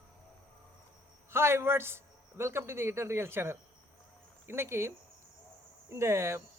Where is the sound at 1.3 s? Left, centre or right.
Right.